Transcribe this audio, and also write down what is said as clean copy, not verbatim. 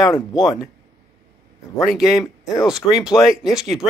Down and 1. The running game, a little screenplay. Nitschke